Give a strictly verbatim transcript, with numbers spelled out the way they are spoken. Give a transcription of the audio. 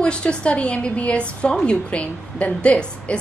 Wish to study M B B S from Ukraine, then this is